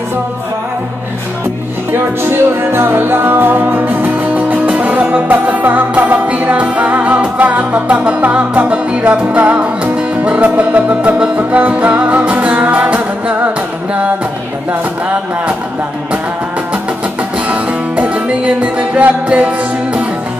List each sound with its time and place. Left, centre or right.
1.9 s music: right
4.4 s music: right
11.3 s music: right
17.5 s music: right